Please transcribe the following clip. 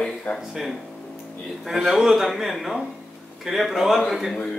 Oreja. Sí. Y En el agudo también, ¿no? Quería probar porque. Muy.